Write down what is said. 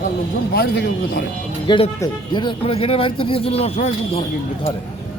লোকজন বাইরে থেকে ওকে ধরে। গেটের থেকে। গেটের, মানে গেটের বাইরে নিয়ে চলে যাওয়ার সময় একদম ধরে। ধরে।